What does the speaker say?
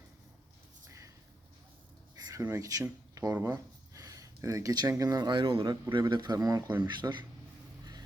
Süpürmek için torba. Geçen günden ayrı olarak buraya bir de fermuar koymuşlar.